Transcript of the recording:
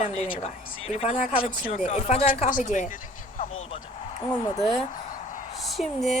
Demirbay. İrfan Can Kahveci şimdi. İrfan Can Kahveci. Ama olmadı. Olmadı. Şimdi.